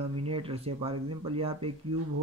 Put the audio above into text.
Denominator से। For example यहाँ पे क्यूब।